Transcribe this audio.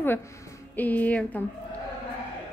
И там.